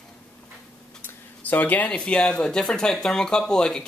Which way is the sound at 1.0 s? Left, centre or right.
Left.